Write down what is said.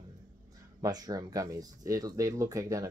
mushroom gummies. They look identical.